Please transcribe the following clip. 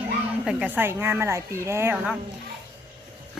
เพิ่นก็ใช้งานมาหลายปีแล้วเนาะ.